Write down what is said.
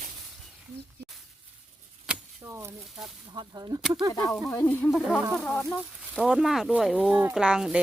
โตเนี่ยครับฮอตเหินกระเดาเฮ้ยนี่มันร้อนก็ร้อนเนาะ ร้อนมากด้วย โอ้กลางแด